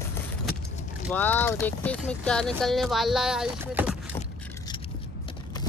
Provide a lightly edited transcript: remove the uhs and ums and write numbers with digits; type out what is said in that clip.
वाह, देखते हैं इसमें क्या निकलने वाला है। इसमें तो।